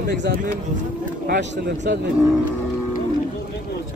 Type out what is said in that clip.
Мегзарнем 8900.